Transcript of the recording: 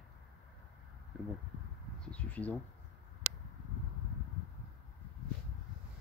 Mais bon, c'est suffisant.